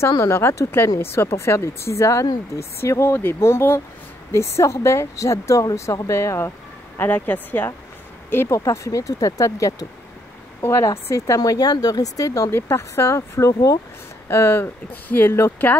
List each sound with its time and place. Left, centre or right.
0.3 s speech: left
7.0 s a woman's voice: left
8.5 s speech: left
10.6 s speech: left
10.9 s speech: left
12.4 s speech: left
14.2 s speech: left
15.0 s a woman's voice: left